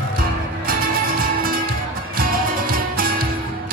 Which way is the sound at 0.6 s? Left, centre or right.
Right.